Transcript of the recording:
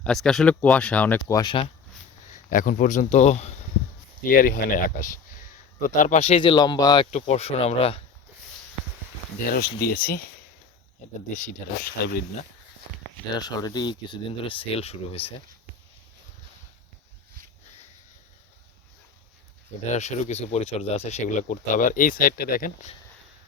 আজকে আসলে কুয়াশা, অনেক কুয়াশা, এখন পর্যন্ত ক্লিয়ারই হয় নাই আকাশ। তো তার পাশেই যে লম্বা একটু পোর্শন আমরা ঢেঁড়স দিয়েছি, এটা দেশি ঢেঁড়স, হাইব্রিড না। ঢেঁড়স অলরেডি কিছুদিন ধরে সেল শুরু হয়েছে। ঢেঁড়সেরও কিছু পরিচর্যা আছে, সেগুলো করতে হবে। আর এই সাইডটা দেখেন,